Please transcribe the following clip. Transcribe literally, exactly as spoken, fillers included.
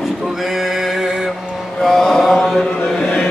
സ്തുതി.